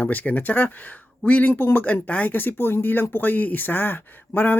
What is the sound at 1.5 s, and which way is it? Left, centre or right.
Speech, left.